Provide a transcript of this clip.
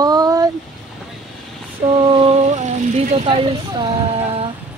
So, andito tayo sa